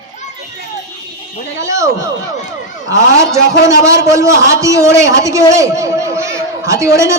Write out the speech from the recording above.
বোঝা গেল? আর যখন আবার বলবো হাতি ওড়ে, হাতি কি ওড়ে? হাতি ওড়ে না।